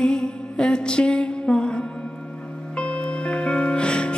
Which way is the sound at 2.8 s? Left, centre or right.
Left.